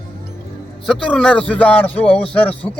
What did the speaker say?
ચતુર નર સુજાણ સુ અવસર સુખ.